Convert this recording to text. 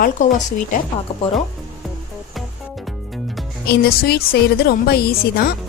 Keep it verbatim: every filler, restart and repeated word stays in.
பால்கோவா ஸ்வீட்டை பார்க்க போகிறோம். இந்த ஸ்வீட் செய்கிறது ரொம்ப ஈஸி தான்.